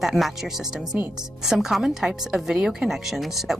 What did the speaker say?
that match your system's needs. Some common types of video connections that